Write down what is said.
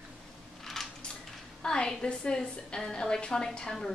Hi, this is an electronic tambourine.